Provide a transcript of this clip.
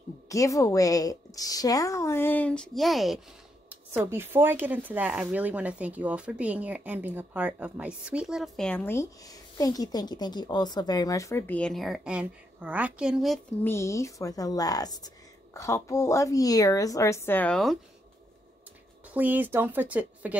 giveaway challenge. Yay! So before I get into that, I really want to thank you all for being here and being a part of my sweet little family. Thank you, thank you, thank you all so very much for being here and rocking with me for the last couple of years or so. Please don't forget